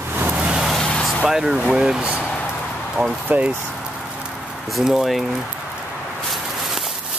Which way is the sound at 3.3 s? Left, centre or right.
Right.